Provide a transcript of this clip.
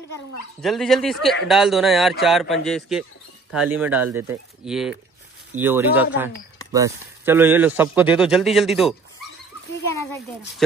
जल्दी जल्दी इसके डाल दो ना यार, 4 पंजे इसके थाली में डाल देते। ये ओरी का खान बस। चलो ये लो, सबको दे दो, जल्दी जल्दी दो। ठीक है ना सर, दे।